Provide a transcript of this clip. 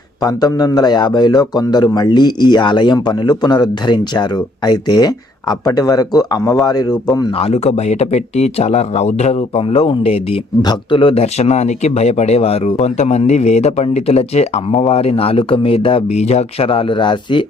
1950లో కొందరు మళ్లీ ఈ ఆలయం పనులు పునరుద్ధరించారు. అయితే అప్పటి వరకు అమ్మవారి రూపం నాలుక బయటపెట్టి చాలా రౌద్ర రూపంలో ఉండేది. భక్తులు దర్శనానికి భయపడేవారు. కొంతమంది వేద పండితులచే అమ్మవారి నాలుక మీద బీజాక్షరాలు రాసి